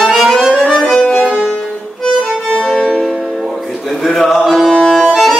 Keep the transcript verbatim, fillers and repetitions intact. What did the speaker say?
Porque tendrá.